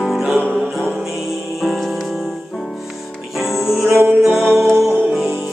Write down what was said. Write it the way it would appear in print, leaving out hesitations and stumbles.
You don't know me. You don't know me.